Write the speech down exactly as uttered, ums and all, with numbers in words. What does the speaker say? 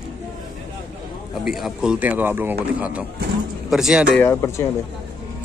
अभी आप खुलते हैं तो आप लोगों को दिखाता हूँ। पर्चियाँ दे यार, पर्चियाँ दे।